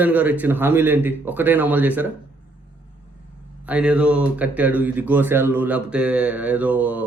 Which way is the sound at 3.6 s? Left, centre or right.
Centre.